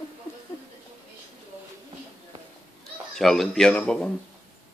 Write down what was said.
Çaldığın piyano babam mı?